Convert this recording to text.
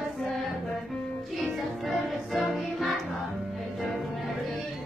Servant. Jesus put a song in my heart. And.